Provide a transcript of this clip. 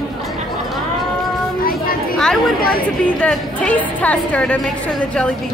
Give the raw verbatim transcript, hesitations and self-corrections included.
Um, I would want to be the taste tester to make sure the jelly beans.